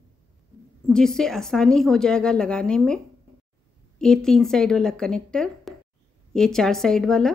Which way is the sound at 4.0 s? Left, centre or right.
Centre.